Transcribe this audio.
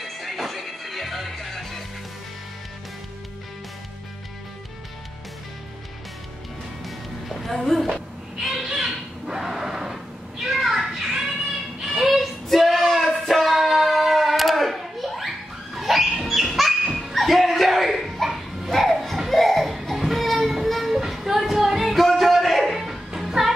It's dance time! Get it, Jerry! Go Jordan! Go Jordan!